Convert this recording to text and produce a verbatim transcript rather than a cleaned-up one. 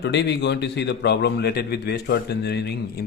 Today we are going to see the problem related with wastewater engineering in.